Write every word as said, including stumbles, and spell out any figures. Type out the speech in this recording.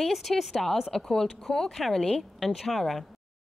These two stars are called Cor Caroli and Chara.